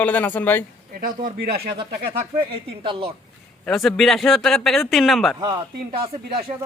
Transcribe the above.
বলে দেন হাসান ভাই। এটা তোমার 82,000 টাকায় থাকবে এই তিনটা লট। এটা হচ্ছে 82,000 টাকার প্যাকেজের 3 নাম্বার। হ্যাঁ, তিনটা আছে 82,000।